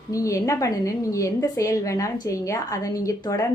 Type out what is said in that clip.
நீங்கள் என்ன பண்ணணும், நீங்கள் எந்த செயல் வேணாலும் செய்யுங்க, அதை நீங்கள் தொடர்ந்து.